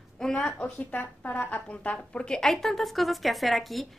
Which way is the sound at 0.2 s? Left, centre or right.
Centre.